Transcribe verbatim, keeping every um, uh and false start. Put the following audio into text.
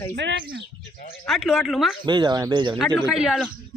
આટલું આટલું માં. બે જાવ, બે જાવ. આટલું ખાઈ લ્યો, હાલો.